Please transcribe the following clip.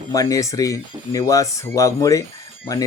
माननीय श्री निवास वाघमोडे, माननीय.